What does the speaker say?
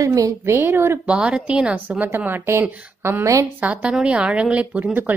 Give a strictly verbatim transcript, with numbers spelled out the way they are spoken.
மேல் வேறொரு பாரத்தையும் நான் சுமத்த மாட்டேன். அம்மேன். சாத்தானுடைய ஆழங்களை புரிந்து கொள்ள.